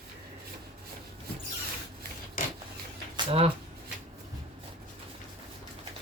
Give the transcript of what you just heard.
เอา